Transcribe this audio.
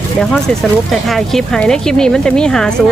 เดี๋ยวเฮาสิสรุปท้ายๆคลิปให้ในคลิปนี้มันจะมี50